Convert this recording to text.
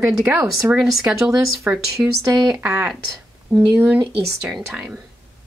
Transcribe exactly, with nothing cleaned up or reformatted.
Good to go. So we're gonna schedule this for Tuesday at noon Eastern time.